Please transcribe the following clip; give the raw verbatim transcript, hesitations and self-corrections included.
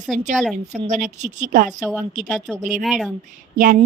संचालन संगणक शिक्षिका सौ अंकिता चोगले मॅडम यांनी.